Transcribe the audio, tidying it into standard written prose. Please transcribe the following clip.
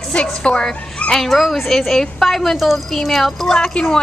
64, and Rose is a 5-month-old female, black and white.